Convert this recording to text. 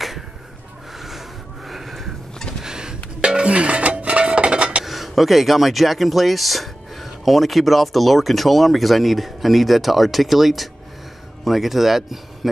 Okay, got my jack in place. I want to keep it off the lower control arm because I need that to articulate when I get to that.